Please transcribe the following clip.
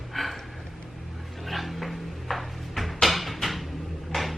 Dobra.